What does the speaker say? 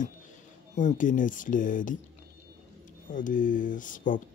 المهم كاين هاد السلعة هادي الصبابط.